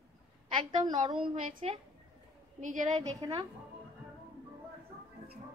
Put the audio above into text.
একদম নরম হয়েছে, নিজেরাই দেখে নাও।